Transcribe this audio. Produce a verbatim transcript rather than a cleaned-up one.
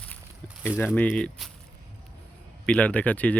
এই যে আমি পিলার দেখাচ্ছি যে।